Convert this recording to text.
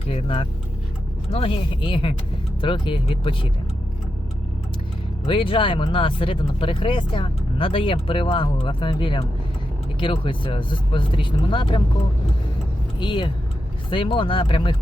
На ноги і трохи відпочити. Виїжджаємо на середину перехрестя, надаємо перевагу автомобілям, які рухаються по зустрічному напрямку, і стоїмо на прямих.